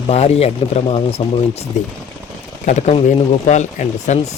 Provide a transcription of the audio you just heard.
భారీ అగ్ని ప్రమాదం సంభవించింది. కటకం వేణుగోపాల్ అండ్ సన్స్.